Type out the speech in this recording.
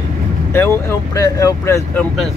É um presente.